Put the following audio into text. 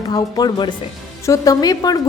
ભાવ પણ મળશે. જો તમે પણ.